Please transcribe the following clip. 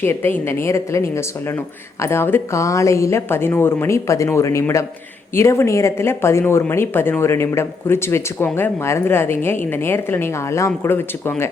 விஷயத்தை இந்த நேரத்தில் நீங்கள் சொல்லணும். அதாவது காலையில் 11 மணி 11 நிமிடம், இரவு நேரத்தில் 11 மணி 11 நிமிடம் குறித்து வச்சுக்கோங்க, மறந்துடாதீங்க. இந்த நேரத்தில் நீங்கள் அலாம் கூட வச்சுக்கோங்க.